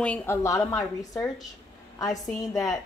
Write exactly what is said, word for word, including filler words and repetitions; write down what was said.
Doing a lot of my research, I've seen that.